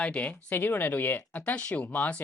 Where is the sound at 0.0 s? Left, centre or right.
Left.